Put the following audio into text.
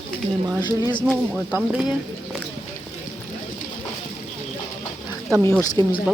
Нема желізного, може там де є. Там Ігор з кимось.